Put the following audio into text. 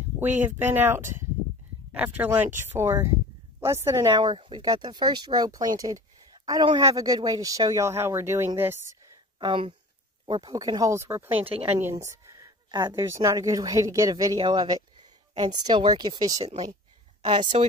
We have been out after lunch for less than an hour. We've got the first row planted. I don't have a good way to show y'all how we're doing this. We're poking holes, we're planting onions. There's not a good way to get a video of it and still work efficiently. So we've